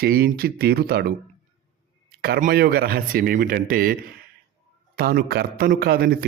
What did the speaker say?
చేయించి తీరుతాడు. కర్మయోగ రహస్యం ఏమిటంటే తాను కర్తను కాదని.